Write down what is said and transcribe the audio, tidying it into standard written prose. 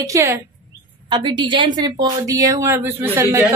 देखिए अभी डिजाइन से दिए हुए हैं, अभी उसमें सनमाइका।